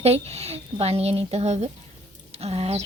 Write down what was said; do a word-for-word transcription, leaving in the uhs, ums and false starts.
বানিয়ে নিতে হবে। আর।